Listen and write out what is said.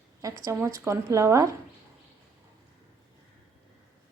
1 চামচ কর্নফ্লাওয়ার।